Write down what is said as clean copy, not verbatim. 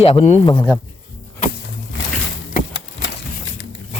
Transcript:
ยเพิ่นเหมือนกันครับ